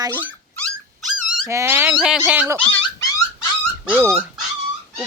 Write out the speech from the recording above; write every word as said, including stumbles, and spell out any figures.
แพงแพงแพงลูก โอ้ กู